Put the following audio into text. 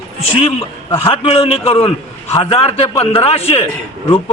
शी हातमिळवणी करून 1000 ते 1500 रुपये.